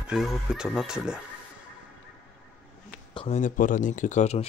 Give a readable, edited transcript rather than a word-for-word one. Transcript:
Byłoby to na tyle. Kolejne poradniki ukażą.